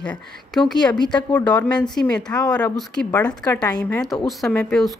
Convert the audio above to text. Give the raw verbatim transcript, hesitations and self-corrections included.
है, क्योंकि अभी तक वो डॉर्मेंसी में था और अब उसकी बढ़त का टाइम है, तो उस समय पे उसको।